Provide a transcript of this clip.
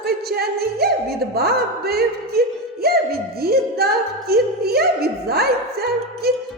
Печений, я від баби втік, я від діда втік, я від зайця втік.